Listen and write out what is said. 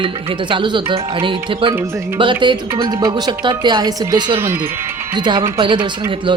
हे तर चालूच होतं. आणि इथे पण बघा, ते तुम्हाला बघू शकता, ते आहे सिद्धेश्वर मंदिर, जिथे आपण पहिलं दर्शन घेतलं.